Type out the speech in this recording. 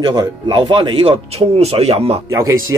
咗佢，留翻嚟呢個沖水飲啊！尤其是。